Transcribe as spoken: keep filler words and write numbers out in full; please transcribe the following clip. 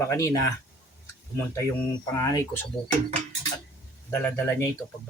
Kanina, pumunta yung panganay ko sa bukid at dala-dala niya ito pag.